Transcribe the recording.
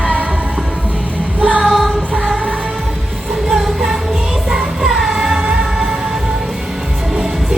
ลองทำดูครั้งนี้สักครั้งฉันเห็นที่